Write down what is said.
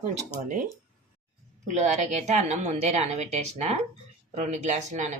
ఉంచుకోవాలి. పులిహోరకైతే అన్నం ముందే నానబెట్టేసిన, 2 గ్లాసులు.